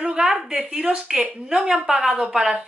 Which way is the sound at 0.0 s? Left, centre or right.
Right.